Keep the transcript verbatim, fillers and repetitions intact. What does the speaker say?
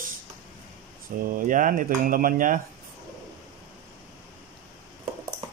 So yan, ito yung laman niya.